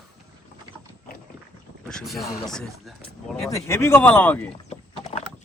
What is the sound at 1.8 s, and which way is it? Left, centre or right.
Speech, centre.